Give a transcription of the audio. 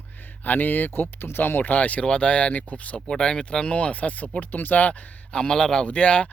आणि खूप तुमचा मोठा आशीर्वाद आहे आणि खूप सपोर्ट आहे मित्रांनो. असाच सपोर्ट तुमचा आम्हाला राहू द्या.